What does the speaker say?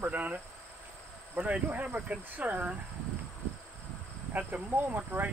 On it, but I do have a concern at the moment right.